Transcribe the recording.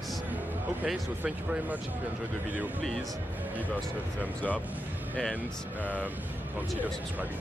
Okay, so thank you very much. If you enjoyed the video, please give us a thumbs up and consider subscribing.